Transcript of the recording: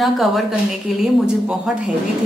Cover करने के लिए मुझे बहुत हैवी।